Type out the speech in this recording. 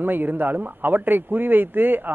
இருந்தாலும் அவற்றை குறிவைத்து